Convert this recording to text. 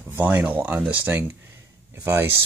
Vinyl on this thing. If I